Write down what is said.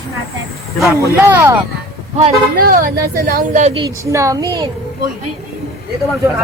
Hala! Hala! Nasa na ang luggage namin? Dito ma'am, sir.